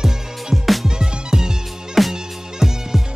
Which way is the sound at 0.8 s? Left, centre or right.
Right.